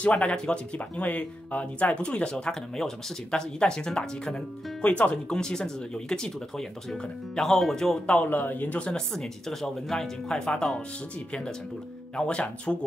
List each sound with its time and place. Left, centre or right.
0.1 s speech: left
4.8 s speech: left; by 8.0 s centre
8.3 s a man's voice: left
8.9 s speech: centre
12.2 s speech: left